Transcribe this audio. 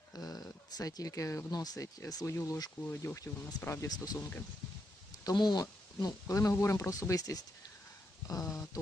Це тільки вносить свою ложку дьогтю насправді в стосунки. Тому, ну, коли ми говоримо про особистість, то